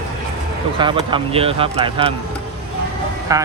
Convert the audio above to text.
ลูกค้าประจำเยอะครับหลายท่าน